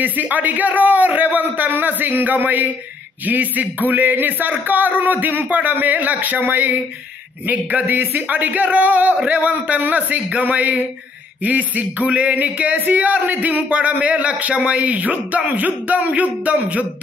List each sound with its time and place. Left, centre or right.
0.0 s a man's voice: right